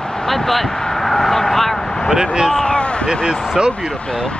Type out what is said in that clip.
My butt is on fire. But it is so beautiful.